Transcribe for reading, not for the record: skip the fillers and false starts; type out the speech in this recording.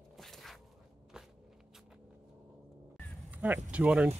All right, 200.